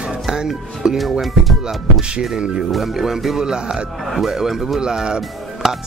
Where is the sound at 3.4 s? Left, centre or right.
Centre.